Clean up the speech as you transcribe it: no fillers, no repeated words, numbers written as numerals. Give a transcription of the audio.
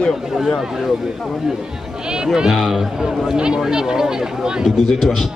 Na ndugu zetu wa.